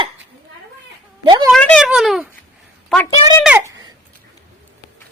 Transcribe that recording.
ദേ മുകളിലോട്ട് കയറി പോന്നു. പട്ടി എവിടെയുണ്ട്?